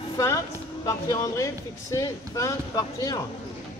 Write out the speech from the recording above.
Feinte, partir en dribble, fixer, feinte, partir.